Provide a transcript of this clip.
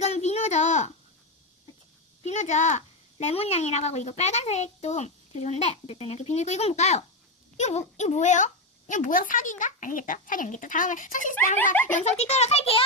이건 비누죠. 비누죠. 레몬향이라고 하고 이거 빨간색도 되게 좋은데 어쨌든 이렇게 비누 이건 뭘까요? 이거 뭐예요? 이거 뭐야? 사기인가? 아니겠다. 사기 아니겠다. 다음에 손 씻을 때 한번 영상 찍도록 할게요.